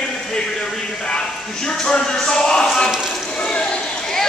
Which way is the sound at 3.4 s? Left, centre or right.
Left.